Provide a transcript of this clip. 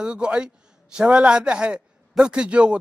Naga go'ay Shabeellaha Dhexe dadka joogo.